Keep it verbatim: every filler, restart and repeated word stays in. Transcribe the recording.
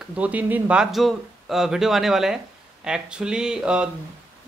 दो तीन दिन बाद जो वीडियो आने वाला है, एक्चुअली।